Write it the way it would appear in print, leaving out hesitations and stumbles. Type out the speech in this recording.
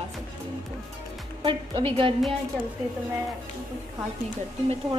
सकती हूँ उनको। बट अभी गर्मियाँ चलते तो मैं कुछ खास नहीं करती, मैं थोड़ा।